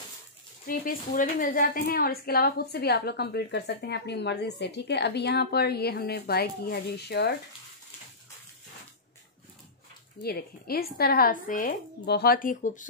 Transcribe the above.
3 piece पूरे भी मिल जाते हैं और इसके अलावा खुद से भी आप लोग कंप्लीट कर सकते हैं अपनी मर्ज़ी से, ठीक है। अभी यहाँ पर ये हमने बाय की है जी शर्ट, ये देखें इस तरह से बहुत ही खूबसूरत।